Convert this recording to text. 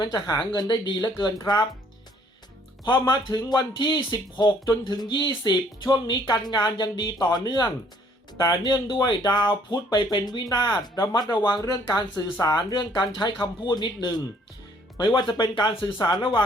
นั้นจะหาเงินได้ดีเหลือเกินครับ พอมาถึงวันที่ 16 จนถึง 20 ช่วงนี้การงานยังดีต่อเนื่อง แต่เนื่องด้วยดาวพุธไปเป็นวินาศระมัดระวังเรื่องการสื่อสารเรื่องการใช้คำพูดนิดหนึ่ง ไม่ว่าจะเป็นการสื่อสารระหว่าง